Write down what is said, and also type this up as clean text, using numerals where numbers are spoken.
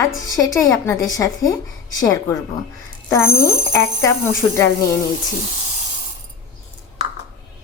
আজ সেটাই আপনাদের সাথে শেয়ার করব। তো আমি 1 কাপ মসুর ডাল নিয়ে নিয়েছি।